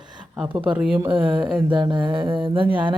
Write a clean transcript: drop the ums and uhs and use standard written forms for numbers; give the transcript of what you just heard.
അപ്പോൾ പറയും, എന്താണ്, എന്നാൽ ഞാൻ.